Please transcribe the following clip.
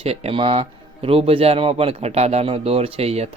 છે. એમાં રૂ બજારમાં પણ ઘટાડાનો દોર છે.